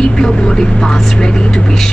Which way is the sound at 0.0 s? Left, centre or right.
Centre.